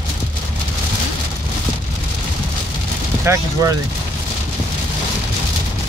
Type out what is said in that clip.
Package worthy.